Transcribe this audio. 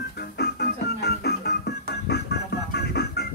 Saan nga nila sa trabaho.